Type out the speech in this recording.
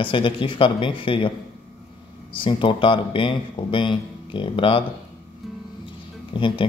Essa aí daqui ficaram bem feia. Se entortaram bem, ficou bem quebrado. A gente tem.